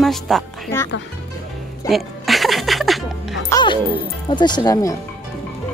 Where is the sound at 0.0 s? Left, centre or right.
Centre.